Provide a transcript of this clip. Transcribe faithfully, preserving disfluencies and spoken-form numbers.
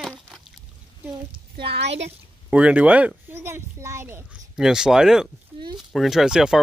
Do slide. We're gonna do what? We're gonna slide it. You're gonna slide it? Hmm? We're gonna try to see how far